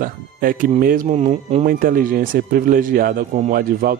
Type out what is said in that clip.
É que mesmo uma inteligência privilegiada como a de Val.